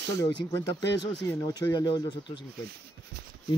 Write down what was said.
Le doy 50 pesos y en 8 días le doy los otros 50. Y